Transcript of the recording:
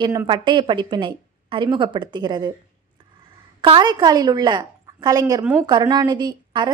என்னும் பட்டய படிப்பினை அறிமுகப்படுத்துகிறது. காரைக்காலில் உள்ள கலைஞர் மு. கருணாநிதி.